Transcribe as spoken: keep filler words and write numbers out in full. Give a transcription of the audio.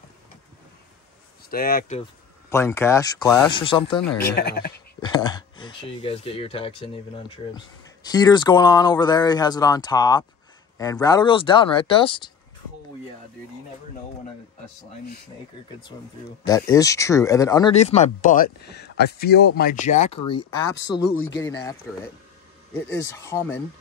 Stay active. Playing Cash Clash or something? Or Yeah. Make sure you guys get your tax in even on trips. Heater's going on over there. He has it on top. And rattle reel's down, right, Dust? Oh yeah, dude. You never know when a, a slimy snaker could swim through. That is true. And then underneath my butt, I feel my Jackery absolutely getting after it. It is humming.